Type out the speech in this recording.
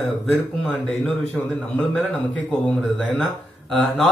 வெறுப்பும் அண்ட் இன்னொரு விஷயம் வந்து நம்ம மேல நமக்கே கோபங்கிறது தான். ஏன்னா